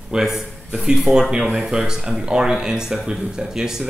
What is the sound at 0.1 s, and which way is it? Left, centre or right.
A man's voice, centre.